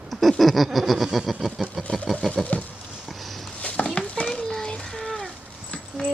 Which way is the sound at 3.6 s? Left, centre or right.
Left.